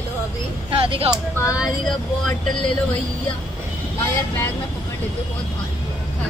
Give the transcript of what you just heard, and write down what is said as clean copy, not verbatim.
लो अभी। हाँ दिखाओ, पानी का बॉटल ले लो भैया। हाँ यार बैग में पकड़ लेते हो, बहुत भारी।